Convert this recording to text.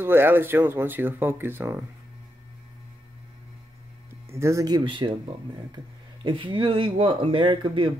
Is what Alex Jones wants you to focus on. He doesn't give a shit about America. If you really want America to be a